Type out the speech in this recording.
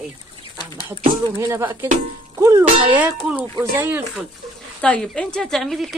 إيه، بحط لهم هنا بقى كده، كله هياكل ويبقوا زي الفل. طيب انت هتعملي كده.